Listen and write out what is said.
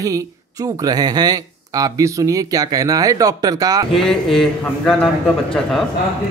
नहीं चूक रहे हैं। आप भी सुनिए क्या कहना है डॉक्टर का। ये हमजा नाम का बच्चा था।